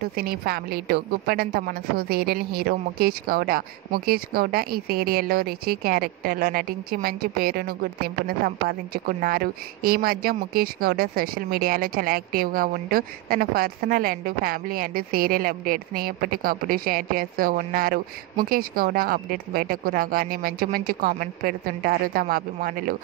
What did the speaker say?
To cine family 2 Guppedantha Manasu serial hero Mukesh Gowda. Mukesh Gowda ఈ సీరియల్లో రిషి క్యారెక్టర్లో నటించి మంచి పేరును, గుర్తింపును సంపాదించుకున్నారు. ఈ మధ్య ముఖేష్ గౌడ సోషల్ మీడియాలో చాలా యాక్టివ్గా ఉంటూ తన personal and family and serial అప్డేట్స్ని ఎప్పటికప్పుడు షేర్ చేస్తూ ఉన్నారు. ముఖేష్ గౌడ అప్డేట్స్ బయటకు రాగానే మంచి మంచి కామెంట్స్ పెడుతుంటారు తమ అభిమానులు.